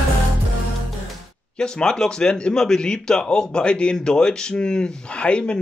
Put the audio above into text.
Ja, Smart Locks werden immer beliebter, auch bei den deutschen Heimen.